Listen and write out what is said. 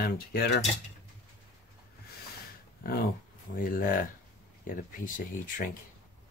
Them together. Oh, we'll get a piece of heatshrink.